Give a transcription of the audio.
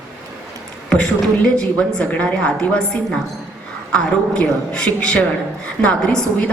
पशुतुल्य जीवन जगणाऱ्या आदिवासींना आरोग्य, शिक्षण, नागरी सुविधा.